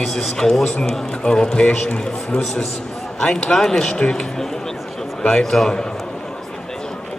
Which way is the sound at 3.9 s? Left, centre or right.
Centre.